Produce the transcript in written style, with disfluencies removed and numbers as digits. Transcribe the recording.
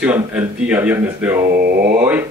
El día viernes de hoy.